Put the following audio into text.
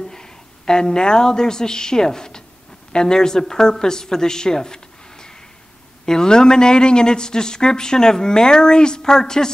And now there's a shift, and there's a purpose for the shift. Illuminating in its description of Mary's participation.